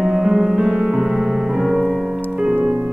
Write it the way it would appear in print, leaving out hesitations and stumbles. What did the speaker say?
(no speech)